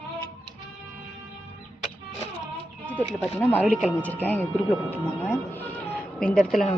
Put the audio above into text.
தொட்டில் பார்த்தீங்கன்னா மரவள்ளிக்கிழங்கு வச்சுருக்கேன். எங்கள் குரூப்பில் கொடுத்துருந்தாங்க. இப்போ இந்த இடத்துல நான்.